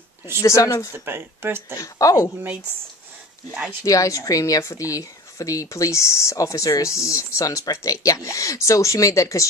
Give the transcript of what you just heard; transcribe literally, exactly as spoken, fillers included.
The son of- birthday. Birthday. Oh. And he made the ice cream. The ice cream, yeah, for the for the police officer's son's birthday. Yeah. Yeah. So she made that because.